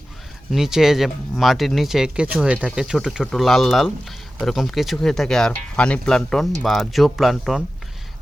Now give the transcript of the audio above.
নিচে যে মাটির নিচে কেঁচো হয়ে থাকে, ছোট ছোট লাল লাল এরকম কেঁচো হয়ে থাকে। আর ফানি প্লান্টন বা জো প্লান্টন।